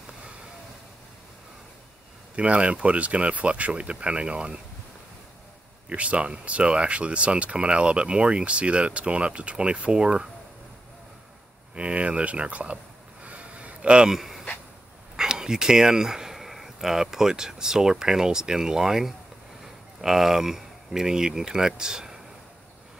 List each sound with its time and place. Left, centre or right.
2.3 s speech: right
5.9 s speech: right
11.7 s speech: right
13.2 s a sound: right
14.1 s speech: centre